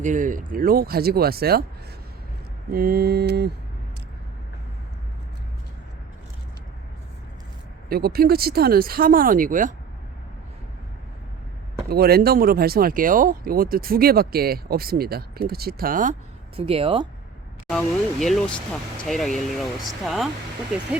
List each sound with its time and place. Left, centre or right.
0.0 s speech: right
2.7 s mantra: right
7.9 s speech: right
11.9 s speech: right
16.6 s speech: right
17.7 s speech: centre